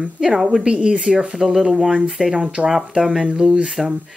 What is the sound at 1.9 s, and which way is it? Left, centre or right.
Speech, right.